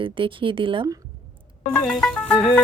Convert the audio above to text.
দেখিয়ে দিলাম।